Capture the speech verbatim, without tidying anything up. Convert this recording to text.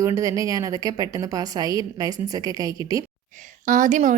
അതുകൊണ്ട് തന്നെ ഞാൻ അതൊക്കെ പെട്ടെന്ന് പാസ്സായി, ലൈസൻസൊക്കെ കൈ കിട്ടി. ആദ്യം.